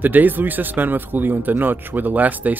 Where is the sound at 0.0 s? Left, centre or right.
Right.